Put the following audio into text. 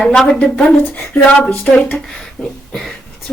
Nawet gdy będę coś robić, to i tak. Nie.